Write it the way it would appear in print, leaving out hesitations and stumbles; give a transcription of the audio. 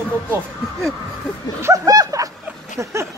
뽀뽀.